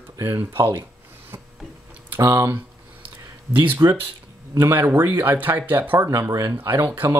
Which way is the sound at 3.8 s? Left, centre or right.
Right.